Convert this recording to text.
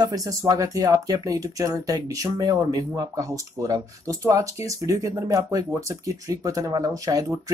फिर से स्वागत है आपके अपने YouTube channel take Dishoom में और मैं हूं आपका होस्ट गौरव। दोस्तों आज के इस वीडियो के अंदर मैं आपको एक व्हाट्सएप की ट्रिक बताने वाला हूं। शायद वो ट्रिक